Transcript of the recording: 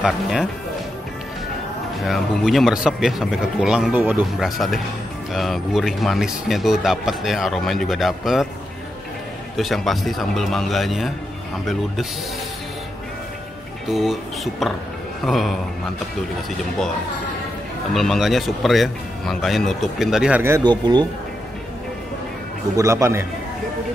Kartnya ya, bumbunya meresap ya sampai ke tulang tuh, waduh berasa deh. Gurih manisnya tuh dapat ya, aromanya juga dapet. Terus yang pasti sambal mangganya sampai ludes itu super. Oh, mantep tuh, dikasih jempol. Sambal mangganya super ya, mangganya nutupin. Tadi harganya 28 ya?